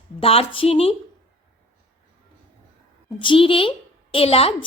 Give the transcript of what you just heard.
দারচিনি, জিরে, এলাচ।